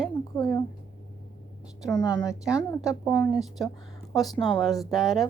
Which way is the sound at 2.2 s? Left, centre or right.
Centre.